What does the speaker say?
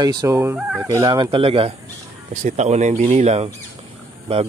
Rhizome, eh, kailangan talaga kasi taon na yung binilang bago.